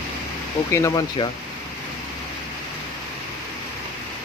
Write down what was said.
Okay naman siya.